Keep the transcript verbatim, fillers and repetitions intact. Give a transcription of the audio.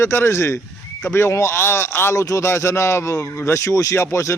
કરે છે કે ભાઈ હું આ આ લોચો થાય છે ને રસી ઓછી આપો છે.